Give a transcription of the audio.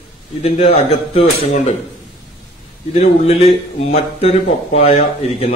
ഇതിന്റെ അകത്ത് വശം കൊണ്ട് ഇതിന്റെ ഉള്ളില് മറ്റൊരു പപ്പായ ഇരിക്കുന്ന.